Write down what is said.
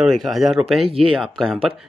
और 1000 रुपये है ये आपका यहाँ पर।